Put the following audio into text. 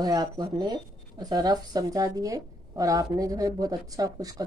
है आपको हमने ऐसा रफ समझा दिए और आपने जो है बहुत अच्छा खुशखत।